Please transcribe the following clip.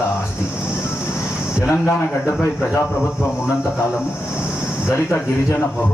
ఆస్తి. తెలంగాణ గడ్డపై ప్రజాప్రభుత్వం ఉన్నంత కాలము దళిత గిరిజన